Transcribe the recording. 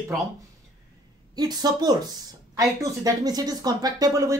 EEPROM. It supports I2C, that means it is compatible with